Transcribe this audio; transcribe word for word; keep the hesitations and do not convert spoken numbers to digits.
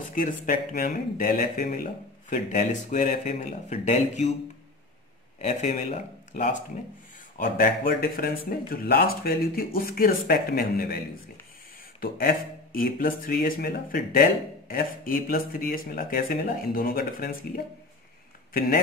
उसके रिस्पेक्ट में हमें del F A मिला, फिर del square F A मिला, फिर del cube F A मिला लास्ट में। और बैकवर्ड डिफरेंस में जो लास्ट वैल्यू थी उसके रिस्पेक्ट में हमने वैल्यूज ली, तो F A plus three H मिला, फिर del F A plus three H मिला। कैसे मिला? इन दोनों का डिफरेंस लिया। फिर नेक्स्ट।